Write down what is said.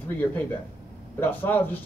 3-year payback. But outside of just